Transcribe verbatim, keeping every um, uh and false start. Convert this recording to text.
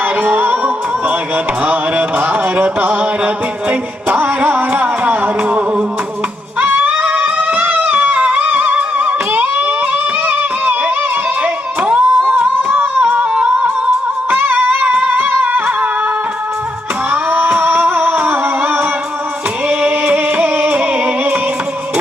തക താര താര താര തിത്തൈ താരാരാരോ. ഏ ഓ. ആ ഏ.